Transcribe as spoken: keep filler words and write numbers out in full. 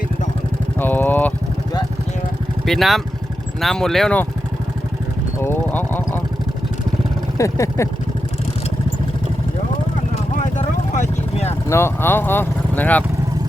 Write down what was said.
โอ้ ปิดน้ำ น้ำหมดแล้วเนาะ โอ้เอาเอาเอา เดี๋ยวห้อยตะร้อยกี่เมีย เนาะเอาเอานะครับ